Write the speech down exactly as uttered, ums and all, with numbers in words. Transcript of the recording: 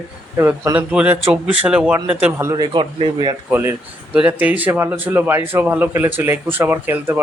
মানে দু হাজার চব্বিশ সালে ওয়ান ডেতে ভালো রেকর্ড নেই বিরাট কোহলির। দু হাজার তেইশে ভালো ছিল, বাইশেও ভালো খেলেছিল, একুশে আবার খেলতে পারে।